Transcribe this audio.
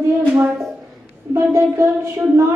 Their words, but that girl should not.